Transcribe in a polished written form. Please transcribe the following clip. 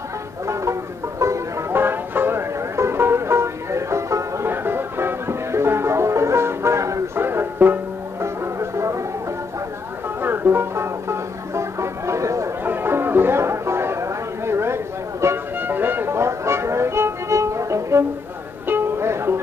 Hey, Rex. Rick Barkley Gray. Hey.